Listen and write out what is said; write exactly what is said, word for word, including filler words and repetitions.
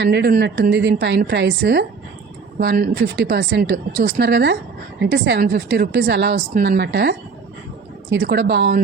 Hundred ఉన్నట్టుంది దీనిపైన price. One fifty percent చూస్తున్నారు కదా, అంటే seven fifty rupees అలా వస్తుందన్నమాట. ఇది కూడా బాగుంది.